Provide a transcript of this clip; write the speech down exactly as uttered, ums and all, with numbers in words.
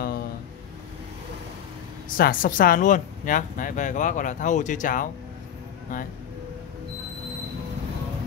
Xả sập sàn luôn nhá. Đấy, về các bác gọi là tha hồ chơi cháo. Đấy.